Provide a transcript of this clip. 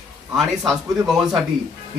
आणि सांस्कृतिक भवनसाठी.